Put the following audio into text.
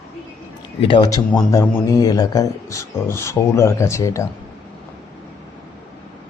এটা হচ্ছে মন্দারমণি এলাকার শৌলার কাছে এটা।